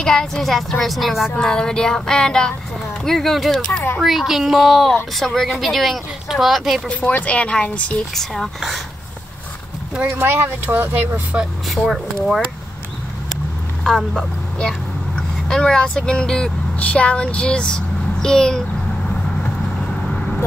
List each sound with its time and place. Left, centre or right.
0.0 s a woman's voice: centre
1.3 s a woman's voice: centre
6.9 s speech: left
8.5 s a woman's voice: centre
10.0 s speech: right
11.3 s speech: right
11.7 s a woman's voice: centre
13.8 s a child's voice: centre